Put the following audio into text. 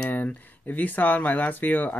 And if you saw in my last video,